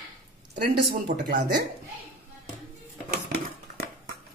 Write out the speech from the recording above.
2 spoon போட்டுக்கலாம். அது.